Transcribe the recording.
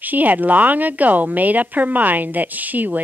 She had long ago made up her mind that she would